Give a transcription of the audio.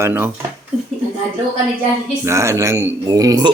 Ano? Nagadlo ka ni Janice. Na nang gungo.